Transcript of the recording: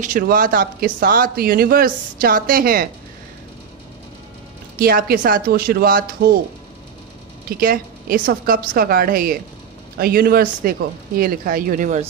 शुरुआत आपके साथ यूनिवर्स चाहते हैं कि आपके साथ वो शुरुआत हो, ठीक है। S of cups का कार्ड है ये, और यूनिवर्स देखो ये लिखा है यूनिवर्स।